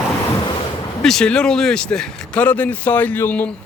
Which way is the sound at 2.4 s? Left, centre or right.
Centre.